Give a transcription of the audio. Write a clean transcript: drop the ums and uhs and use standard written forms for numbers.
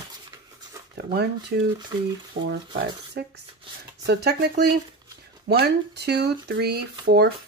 So 1, 2, 3, 4, 5, 6. So technically 1, 2, 3, 4,